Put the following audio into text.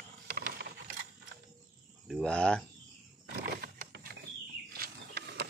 Dua.